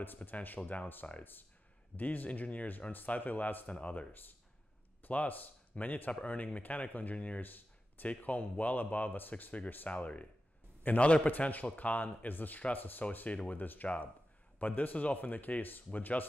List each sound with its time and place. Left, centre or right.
0.0 s speech: left
3.7 s speech: left
11.2 s speech: left